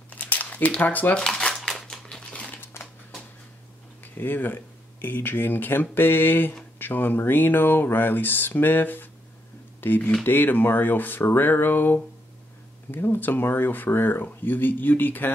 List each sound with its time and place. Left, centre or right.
0.1 s crumpling: centre
2.8 s a sound: left
4.0 s speech: left